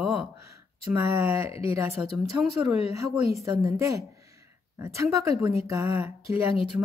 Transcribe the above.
주말이라서 좀 청소를 하고 있었는데 창밖을 보니까 길냥이 두